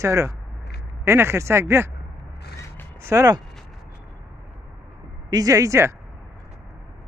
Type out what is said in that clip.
سارا، اینه خرسک، بیا سارا، ایجا ایجا.